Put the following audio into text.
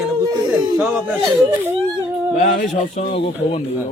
বুঝতেছেন? সব আপনার ছেলে। ভাই, আমি সবসময় ওকে খবর নিই।